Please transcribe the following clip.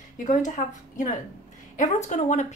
You're going to have, you know, everyone's going to want a